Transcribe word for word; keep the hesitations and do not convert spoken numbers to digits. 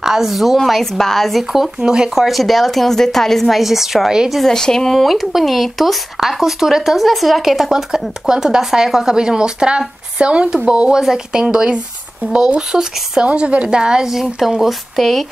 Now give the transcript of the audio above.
Azul mais básico. No recorte dela tem uns detalhes mais destroyed, achei muito bonitos. A costura tanto dessa jaqueta quanto, quanto da saia que eu acabei de mostrar são muito boas. Aqui tem dois bolsos que são de verdade, então gostei.